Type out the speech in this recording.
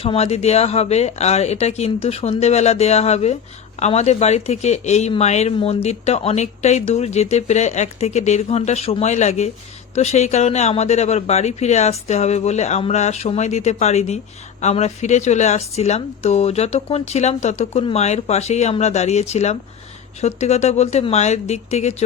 সমাধি দেওয়া হবে, আর এটা কিন্তু সন্ধেবেলা দেওয়া হবে। আমাদের বাড়ি থেকে এই মায়ের মন্দিরটা অনেকটাই দূর, যেতে প্রায় 1 থেকে 1.5 ঘন্টা সময় লাগে। তো সেই কারণে আমাদের আবার বাড়ি ফিরে আসতে হবে বলে আমরা আর সময় দিতে পারিনি, আমরা ফিরে চলে আসছিলাম। তো যতক্ষণ ছিলাম ততক্ষণ মায়ের পাশেই আমরা দাঁড়িয়েছিলাম। সত্যি কথা বলতে মায়ের দিক থেকে।